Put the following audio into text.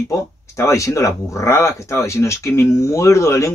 Tipo estaba diciendo las burradas que estaba diciendo, es que me muerdo la lengua.